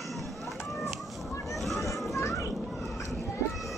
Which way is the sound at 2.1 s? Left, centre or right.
Left.